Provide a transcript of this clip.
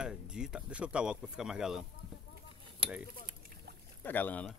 Dita. Deixa eu botar o óculos pra ficar mais galã. Peraí. Fica galã, né?